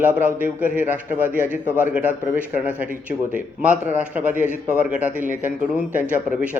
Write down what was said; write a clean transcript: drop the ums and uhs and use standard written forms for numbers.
गुलाबराव देवकर हे राष्ट्रवादी अजित पवार गटात प्रवेश करण्यासाठी इच्छुक होते. मात्र राष्ट्रवादी अजित पवार गटातील नेत्यांकडून त्यांच्या प्रवेशाला